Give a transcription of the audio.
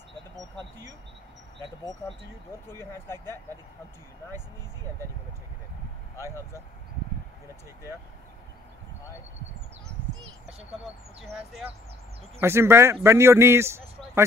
Let the ball come to you. Let the ball come to you. Don't throw your hands like that. Let it come to you nice and easy, and then you're going to take it in. All right, Hamza. You're going to take there. All right. Hashim, come on. Put your hands there. Hashim, bend your knees.